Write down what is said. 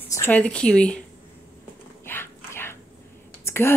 Let's try the kiwi. Yeah. It's good.